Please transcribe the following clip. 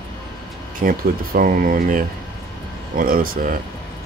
Can't put the phone on there on the other side.